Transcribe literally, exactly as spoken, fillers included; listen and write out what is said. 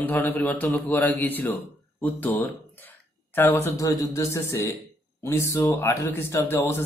ধরনের পরিবর্তন লক্ষ্য করা গিয়েছিল? উত্তর, চার বছর ধরে যুদ্ধের শেষে উনিশশো আঠেরো খ্রিস্টাব্দে অবশেষে।